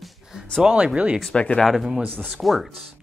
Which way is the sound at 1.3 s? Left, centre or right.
Left.